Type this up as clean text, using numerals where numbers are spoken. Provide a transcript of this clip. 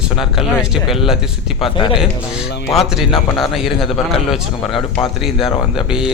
சொன்னார். கல் வச்சுட்டு இப்போ எல்லாத்தையும் சுற்றி பார்த்தாரு. பார்த்துட்டு என்ன பண்ணாருன்னா, இருங்க அதை பாரு கல் வச்சிருக்கோம் பாருங்க, அப்படி பார்த்துட்டு இந்த நேரம் வந்து அப்படியே.